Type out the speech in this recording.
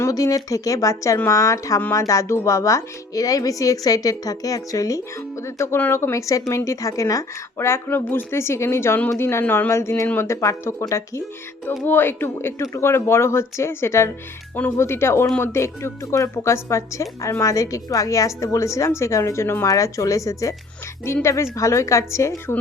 জন্মদিনের থেকে বাচ্চার মা, ঠাম্মা, দাদু, বাবা এরাই বেশি এক্সাইটেড থাকে। অ্যাকচুয়ালি ওদের তো কোনো রকম এক্সাইটমেন্টই থাকে না, ওরা এখনও বুঝতে শেখেনি জন্মদিন আর নর্মাল দিনের মধ্যে পার্থক্যটা কী। তবুও একটু একটু একটু করে বড় হচ্ছে, সেটার অনুভূতিটা ওর মধ্যে একটু একটু করে প্রকাশ পাচ্ছে। আর মাদেরকে একটু আগে আসতে বলেছিলাম, সে কারণের জন্য মারা চলে এসেছে। দিনটা বেশ ভালোই কাটছে।